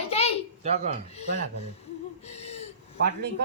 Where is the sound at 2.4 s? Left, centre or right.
Centre.